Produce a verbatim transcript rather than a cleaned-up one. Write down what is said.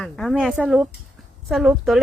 เอาแม่สรุป สรุปตัว